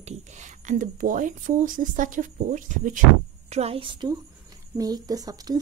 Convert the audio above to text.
And the buoyant force is such a force which tries to make the substance